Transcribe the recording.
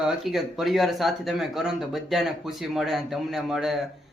હકીકત પરિવાર સાથે તમે કરો ને તો બધાને ખુશી મળે અને તમને મળે.